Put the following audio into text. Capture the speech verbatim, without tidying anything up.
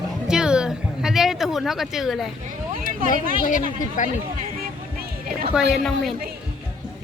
จื้อถ้าเรียกให้ตะหุ่นเขาก็จื้อเลย บ่กูเคยเห็นมันขึ้นปานนี้ เคยเห็นน้องเมน